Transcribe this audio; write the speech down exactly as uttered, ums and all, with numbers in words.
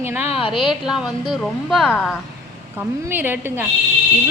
ஏன்னா ரேட்லாம் வந்து ரொம்ப கம்மி ரேட்டுங்க.